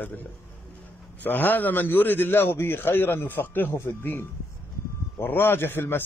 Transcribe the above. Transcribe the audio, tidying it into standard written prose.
بالله. فهذا من يريد الله به خيرا يفقهه في الدين. والراجح في المسألة.